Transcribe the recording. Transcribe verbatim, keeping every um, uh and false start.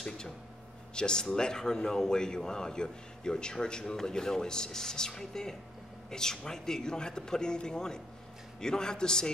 Speak to her. Just let her know where you are. Your, your church, you know, it's, it's just right there. It's right there. You don't have to put anything on it. You don't have to say.